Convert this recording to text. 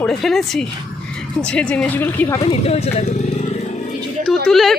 করে ফেলেছি যে জিনিসগুলো কিভাবে নিতে হয়েছে দেখো। তুতুলের।